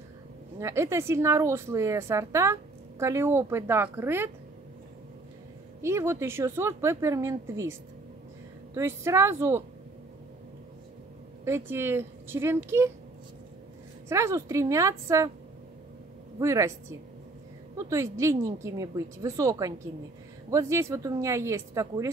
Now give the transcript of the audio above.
Это сильнорослые сорта Каллиопе Dark Red. И вот еще сорт Peppermint Twist. То есть сразу эти черенки сразу стремятся вырасти. Ну, то есть длинненькими быть, высоконькими. Вот здесь вот у меня есть такой